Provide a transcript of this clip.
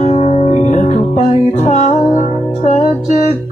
อยากเข้าไปทักเธอจะ